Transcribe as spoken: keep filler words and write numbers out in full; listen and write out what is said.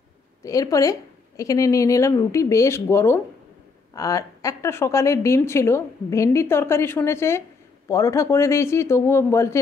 তো এরপরে এখানে নিয়ে নিলাম রুটি, বেশ গরম। আর একটা সকালে ডিম ছিল, ভেন্ডির তরকারি শুনেছে, পরোটা করে দিয়েছি, তবুও বলছে।